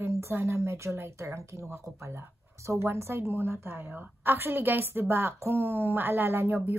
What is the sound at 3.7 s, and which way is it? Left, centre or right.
A woman's voice, right.